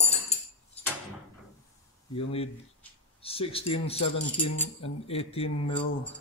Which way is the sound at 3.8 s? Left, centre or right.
Centre.